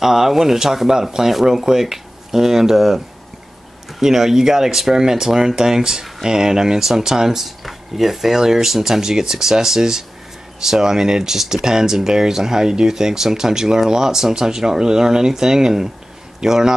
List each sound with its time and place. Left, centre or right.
0.0 s speech: centre
4.0 s speech: centre